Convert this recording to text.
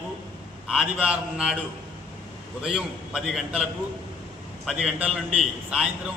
ఆదివారం నాడు ఉదయం 10 గంటలకు 10 గంటల నుండి సాయంత్రం.